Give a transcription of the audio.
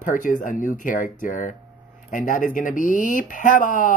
Purchase a new character, and that is gonna be Pebble.